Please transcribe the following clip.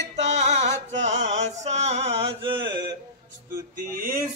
ताचा साज स्तुती.